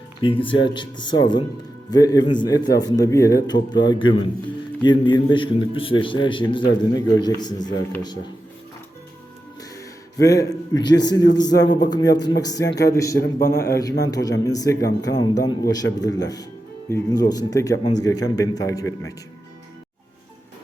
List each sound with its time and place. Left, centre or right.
0.2 s a man's voice: left
9.7 s a man's voice: centre
11.5 s speech: left
12.4 s a man's voice: centre
13.1 s a man's voice: left
13.6 s a man's voice: centre